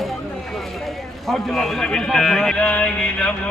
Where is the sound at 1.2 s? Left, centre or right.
Centre.